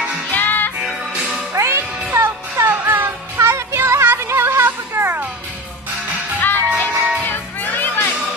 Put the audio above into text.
Yeah. Right? So, how does it feel having to help a girl? It feels really, like,